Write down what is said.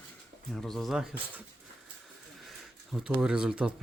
Грозозахист. Готовий результат.